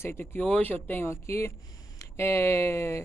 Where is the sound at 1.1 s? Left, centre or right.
Left.